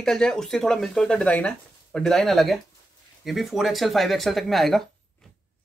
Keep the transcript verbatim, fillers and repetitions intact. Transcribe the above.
निकल जाए उससे थोड़ा मिलता जुलता डिजाइन है और डिजाइन अलग है। ये भी four XL five XL तक में आएगा।